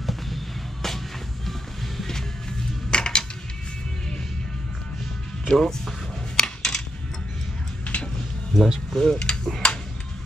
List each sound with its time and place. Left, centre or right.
0.8 s music: centre
2.9 s music: left
5.6 s speech: centre
6.3 s a sound: centre
7.8 s a sound: left
8.5 s speech: centre
8.9 s speech: centre